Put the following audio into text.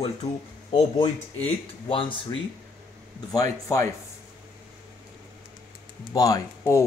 To 0.813 divide 5 by.